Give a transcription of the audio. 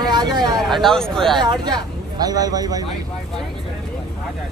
हटाओ उसको यार। भाई भाई भाई भाई भाई।